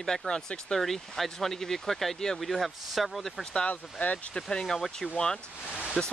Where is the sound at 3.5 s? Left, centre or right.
Left.